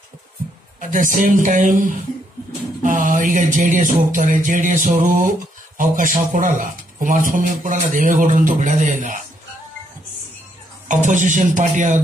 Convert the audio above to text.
At the same time ಈಗ JDS ಹೋಗ್ತಾರೆ. JDS ಅವರು ಅವಕಾಶ ಕೊಡಲ್ಲ, ಕುಮಾರಸ್ವಾಮಿ ಅವರು ಕೊಡಲ್ಲ, ದೇವೇಗೌಡರಂತೂ ಬಿಡೋದೇ ಇಲ್ಲ. Opposition party.